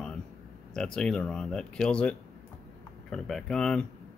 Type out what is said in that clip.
That's aileron. That kills it. Turn it back on.